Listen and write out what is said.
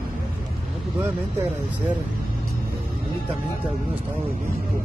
Pues nuevamente agradecer infinitamente al gobierno del Estado de México.